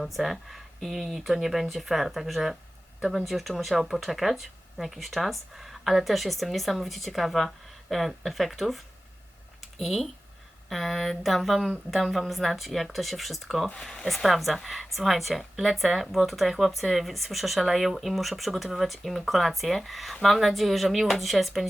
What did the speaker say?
I to nie będzie fair, także to będzie jeszcze musiało poczekać na jakiś czas, ale też jestem niesamowicie ciekawa efektów i dam wam znać, jak to się wszystko sprawdza. Słuchajcie, lecę, bo tutaj chłopcy, słyszę, szaleją i muszę przygotowywać im kolację. Mam nadzieję, że miło dzisiaj spędziliście.